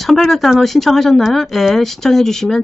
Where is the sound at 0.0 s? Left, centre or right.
Centre.